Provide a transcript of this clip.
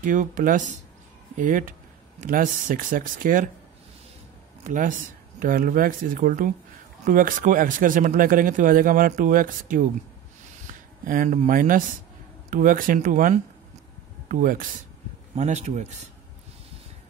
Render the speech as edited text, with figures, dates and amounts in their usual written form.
Cube plus 8 plus 6x square plus 12x is equal to 2x को x square से multiply करेंगे तो आ जाएगा हमारा 2x cube and minus 2x into 1 2x minus 2x।